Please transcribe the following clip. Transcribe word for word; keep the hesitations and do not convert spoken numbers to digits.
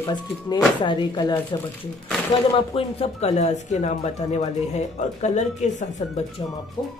पास कितने सारे कलर्स है बच्चों। तो आज हम आपको इन सब कलर्स के नाम बताने वाले हैं और कलर के साथ साथ बच्चों हम आपको।